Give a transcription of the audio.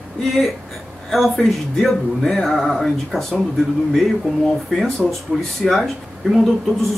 E ela fez dedo, né, a indicação do dedo do meio como uma ofensa aos policiais e mandou todos os